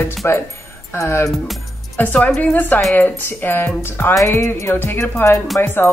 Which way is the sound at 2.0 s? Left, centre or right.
Left.